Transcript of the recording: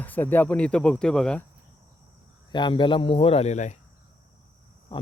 सध्या आपण इथं बघतोय बघा, या आंब्याला मोहर आलेला आहे.